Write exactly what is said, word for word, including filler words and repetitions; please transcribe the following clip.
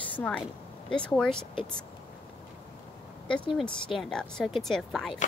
Slime. This horse, it's doesn't even stand up, so it gets a five.